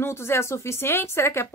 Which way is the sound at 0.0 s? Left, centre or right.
Left.